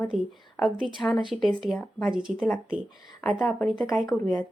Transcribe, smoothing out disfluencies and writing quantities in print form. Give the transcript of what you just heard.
अगदी छान अशी टेस्ट या भाजीची इथं लागते. आता आपण इथं काय करूयात?